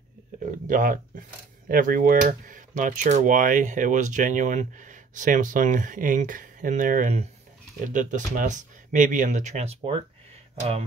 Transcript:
It got everywhere. Not sure why. It was genuine Samsung ink in there and it did this mess. Maybe in the transport.